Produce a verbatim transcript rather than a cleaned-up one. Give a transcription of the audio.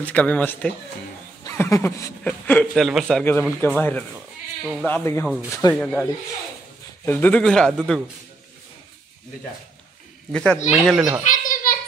कभी मस्त है। टेलपर सर के जमीन के बाहर उड़ा देंगे हम ये गाड़ी। दुदुक धरा दुदुक गिचा मैया ले लो।